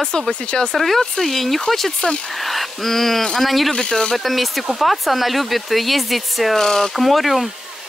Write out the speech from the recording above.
Особо сейчас рвется, ей не хочется. Она не любит в этом месте купаться, она любит ездить к морю.